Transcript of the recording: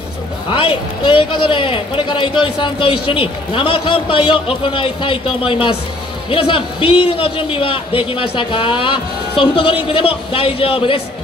はい、ということでこれから糸井さんと一緒に生乾杯を行いたいと思います。皆さんビールの準備はできましたか？ソフトドリンクでも大丈夫です。